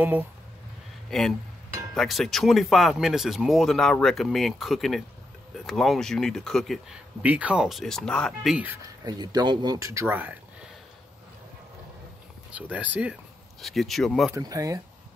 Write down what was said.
And like I say, 25 minutes is more than I recommend cooking it, as long as you need to cook it, because it's not beef and you don't want to dry it. So that's it. Just get you a muffin pan.